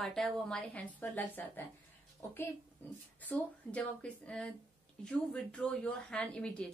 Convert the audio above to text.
आटा है वो हमारे हैंड्स पर लग जाता है। ओके, सो जब आप you withdraw your hand immediately.